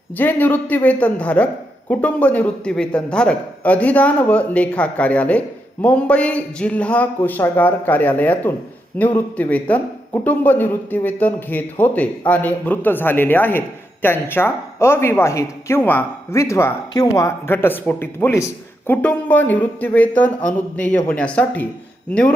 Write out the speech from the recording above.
जे निवृत्तीवेतनधारक, कुटुंब निवृत्तीवेतनधारक अधिदान व लेखा कार्यालय, मुंबई जिल्हा कोषागार कार्यालयातून निवृत्तीवेतन, कुटुंब निवृत्तीवेतन घेत होते आणि मृत झालेले आहेत, त्यांच्या अविवाहित किंवा विधवा किंवा घटस्फोटित मुलीस कुटुंब निवृत्तीवेतन अनुज्ञेय होण्यासाठी.